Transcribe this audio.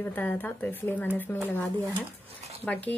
बताया था, तो इसलिए मैंने इसमें लगा दिया है। बाकी।